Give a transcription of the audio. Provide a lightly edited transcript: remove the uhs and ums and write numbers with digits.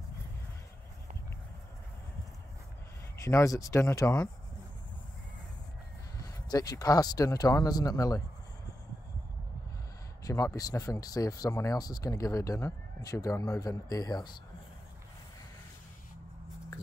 She knows it's dinner time. It's actually past dinner time, isn't it, Millie? She might be sniffing to see if someone else is going to give her dinner, and she'll go and move in at their house. Because